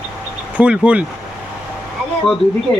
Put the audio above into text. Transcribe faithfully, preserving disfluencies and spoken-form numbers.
ফুল ফুল। ও দুদিকে।